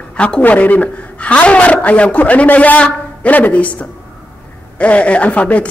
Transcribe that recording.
Ha ku wareerina. Hal mar ayaan ku celinayaa, ila dhegaysta alphabet.